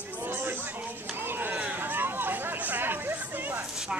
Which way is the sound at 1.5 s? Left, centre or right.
Right.